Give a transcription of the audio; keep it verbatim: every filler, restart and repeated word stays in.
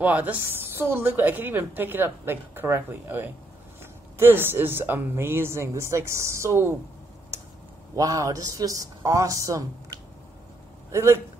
Wow, this is so liquid. I can't even pick it up like correctly. Okay. This is amazing. This is like so... Wow, this feels awesome. Like, like,